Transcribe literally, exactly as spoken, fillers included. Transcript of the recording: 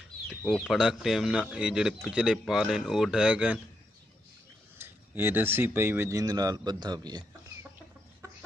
ते ओह् फड़क टाइम ना एह् जेह्ड़े पिछले पर न ओह् ढह गए। एह् रस्सी पई वे जिंदे नाल बद्धा भी है।